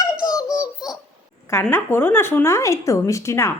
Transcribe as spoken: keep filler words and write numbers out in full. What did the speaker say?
কান্না করো না সোনা, এই তো মিষ্টি নাও।